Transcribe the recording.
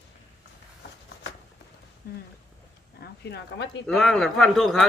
เอาพี่น้องก็มาติดตาม ล่างน่ะฟันธงขา